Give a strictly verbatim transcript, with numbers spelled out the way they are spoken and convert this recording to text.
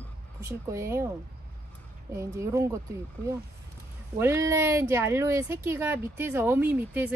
보실 거예요. 예, 이제 이런 것도 있고요. 원래 이제 알로에 새끼가 밑에서 어미 밑에서.